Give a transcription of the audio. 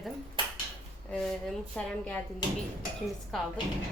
Muhterem geldiğinde bir ikimiz kaldık.